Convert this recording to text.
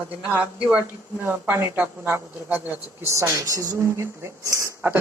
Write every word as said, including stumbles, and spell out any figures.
ना अर्धी वाटीत पाणी टाकून अगोदर गाजराचं किस चांगलं शिजवून घेतले. आता.